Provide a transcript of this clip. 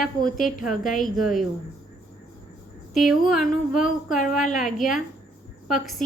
પોતે ઠગાઈ ગયો તેવું અનુભવ કરવા લાગ્યા. પક્ષી.